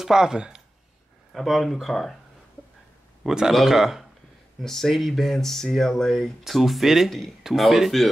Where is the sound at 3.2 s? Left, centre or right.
Centre.